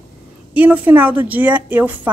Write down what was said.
E no final do dia eu